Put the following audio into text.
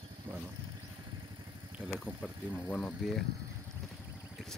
Bueno, ya les compartimos. Buenos días.